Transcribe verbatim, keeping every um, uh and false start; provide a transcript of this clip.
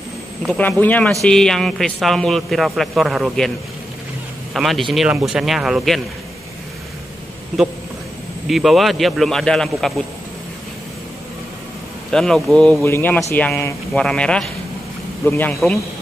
Untuk lampunya masih yang kristal multireflektor halogen. Sama di sini lampu sennya halogen. Untuk di bawah dia belum ada lampu kabut. Dan logo Wulingnya masih yang warna merah, belum yang chrome.